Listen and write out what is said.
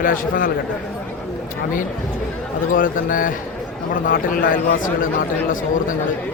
ശിഫ നൽകട്ടെ, ആമീൻ. അതുപോലെ തന്നെ നമ്മുടെ നാട്ടിലുള്ള അയൽവാസികൾ, നാട്ടിലുള്ള സൗഹൃദങ്ങൾ,